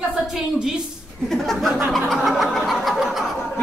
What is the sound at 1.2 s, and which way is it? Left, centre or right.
Speech, centre.